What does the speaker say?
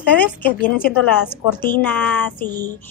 Ustedes, que vienen siendo las cortinas y